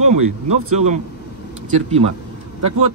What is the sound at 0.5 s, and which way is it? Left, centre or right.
Speech, centre.